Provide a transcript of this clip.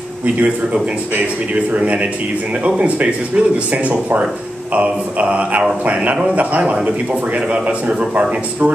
We do it through open space, we do it through amenities, and the open space is really the central part of our plan. Not only the High Line, but people forget about Hudson River Park, an extraordinary